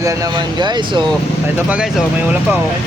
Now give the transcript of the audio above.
Naman guys, oh. Ito pa guys, oh, may ulam pa oh.